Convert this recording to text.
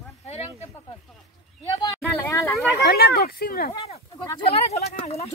रंग के पकड़। ये बा ना गोक्सिम। झोला रे, झोला कहां झोला?